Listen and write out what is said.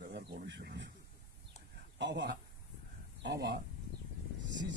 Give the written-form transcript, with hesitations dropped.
Kadar konuşurum. Ama siz.